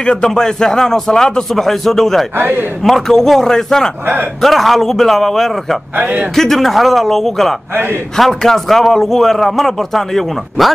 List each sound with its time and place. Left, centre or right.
0.0 s speech: centre
2.3 s a man's voice: right
2.8 s speech: centre
4.0 s speech: right
4.4 s a man's voice: centre
5.9 s a man's voice: right
6.3 s a man's voice: centre